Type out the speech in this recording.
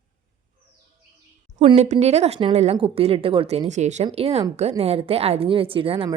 ഉണ്ണിപ്പിണ്ടിയുടെ കഷ്ണങ്ങളെല്ലാം കുപ്പിയിലിട്ട് കൊടുത്തതിന് ശേഷം ഇനി നമുക്ക് നേരത്തെ അരിഞ്ഞു വെച്ചിരുന്ന നമ്മുടെ